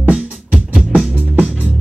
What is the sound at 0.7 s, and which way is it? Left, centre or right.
Music, centre.